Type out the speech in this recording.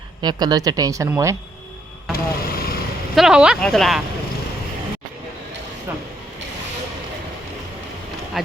या कलरच्या टेन्शनमुळे. चला भाऊ, हा, चला.